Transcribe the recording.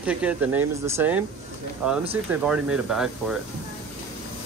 Kick it, the name is the same. Let me see if they've already made a bag for it.